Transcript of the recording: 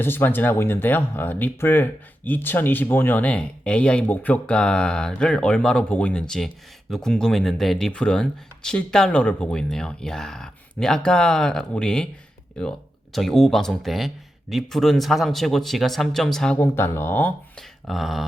6시 반 지나고 있는데요. 리플 2025년에 AI 목표가를 얼마로 보고 있는지 궁금했는데 리플은 7달러를 보고 있네요. 이야. 근데 아까 우리 저기 오후 방송 때 리플은 사상 최고치가 3.40달러,